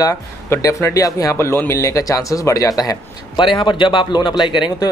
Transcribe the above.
तो डेफिनेटली आपको यहाँ पर लोन मिलने का चांसेस बढ़ जाता है। पर यहाँ पर जब आप लोन अप्लाई करेंगे तो